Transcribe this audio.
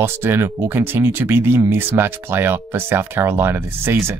Austin will continue to be the mismatch player for South Carolina this season.